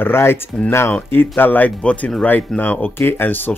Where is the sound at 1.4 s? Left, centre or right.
Left.